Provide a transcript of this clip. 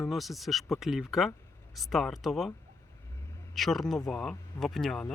Наноситься шпаклівка стартова, чорнова, вапняна.